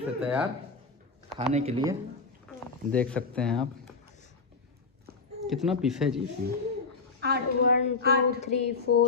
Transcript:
से तैयार खाने के लिए। देख सकते हैं आप कितना पीस है जी इसमें। 8। 1 2 3 4।